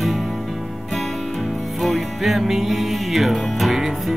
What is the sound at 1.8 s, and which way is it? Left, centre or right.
Music, centre.